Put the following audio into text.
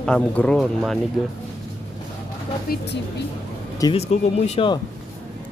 I'm grown, my nigga. Wapi TV? TV ziko huko mwisho.